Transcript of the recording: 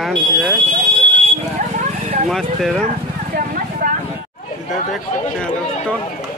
भी है मस्त एकदम। इधर देख सकते हैं दोस्तों।